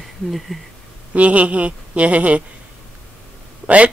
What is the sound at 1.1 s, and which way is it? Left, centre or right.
Speech, right.